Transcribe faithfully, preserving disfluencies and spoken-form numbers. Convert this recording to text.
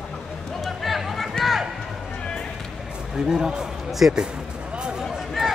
Rivera. Siete.